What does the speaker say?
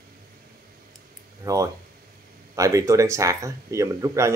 Rồi, tại vì tôi đang sạc á, bây giờ mình rút ra nha.